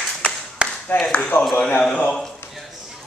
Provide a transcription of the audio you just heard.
Các em nghĩ còn đội nào nữa không?